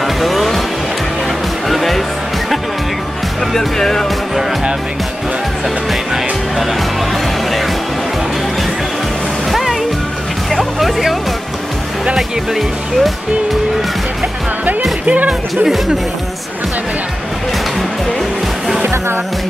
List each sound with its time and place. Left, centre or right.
0.0 s music: centre
1.7 s music: centre
3.5 s speech: centre
9.5 s music: centre
12.2 s speech: centre
15.0 s speech: right